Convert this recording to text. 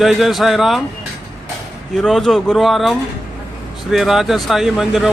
జై జై సాయిరామ్. ఈరోజు గురువారం శ్రీ రాజసాయి మందిరం.